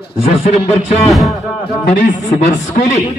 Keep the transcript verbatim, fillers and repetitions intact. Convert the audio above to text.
Jersey number चार मनीष मर्सकोले।